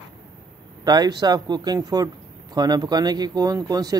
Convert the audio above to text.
Types of cooking food, खाना पकाने के कौन कौन से।